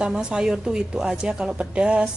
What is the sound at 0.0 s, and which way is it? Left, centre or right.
A woman's voice, centre.